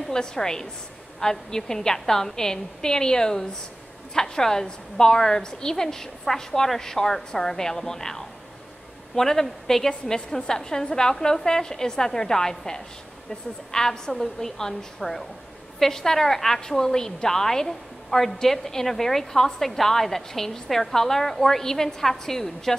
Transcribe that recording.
Simplest trays. You can get them in danios, tetras, barbs, even freshwater sharks are available now. One of the biggest misconceptions about GloFish is that they're dyed fish. This is absolutely untrue. Fish that are actually dyed are dipped in a very caustic dye that changes their color, or even tattooed just